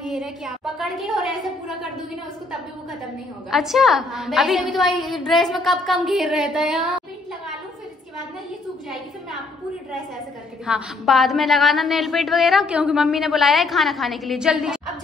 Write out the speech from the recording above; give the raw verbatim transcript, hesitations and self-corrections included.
घेर है कि आप पकड़ के और ऐसे पूरा कर दूंगी ना उसको, तब भी वो खत्म नहीं होगा। अच्छा। हाँ, अभी भी तुम्हारी ड्रेस में कब कम घेर रहता है। यहाँ पेंट लगा लूं, फिर इसके बाद ना ये सूख जाएगी, फिर मैं आपको पूरी ड्रेस ऐसे करके। हाँ, बाद में लगाना नेल पेंट वगैरह, क्योंकि मम्मी ने बुलाया है खाना खाने के लिए, जल्दी। अब।